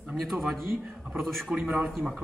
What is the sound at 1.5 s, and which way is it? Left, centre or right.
Speech, right.